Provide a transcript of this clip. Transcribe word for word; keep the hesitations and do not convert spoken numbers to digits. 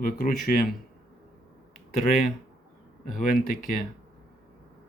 Викручуємо три гвинтики.